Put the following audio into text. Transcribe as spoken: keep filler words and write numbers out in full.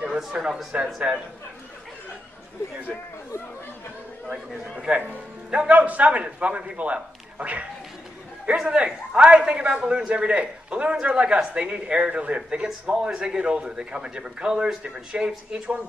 Okay, let's turn off the sad, sad music. I like the music. Okay. No, no, stop it. It's bumming people out. Okay. Here's the thing. I think about balloons every day. Balloons are like us. They need air to live. They get smaller as they get older. They come in different colors, different shapes. Each one